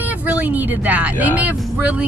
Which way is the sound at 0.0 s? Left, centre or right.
Right.